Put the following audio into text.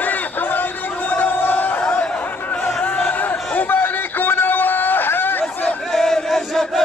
وملكنا واحد. وملكنا واحد.